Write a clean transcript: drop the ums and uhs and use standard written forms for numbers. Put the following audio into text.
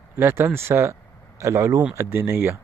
لا تنسى العلوم الدينية.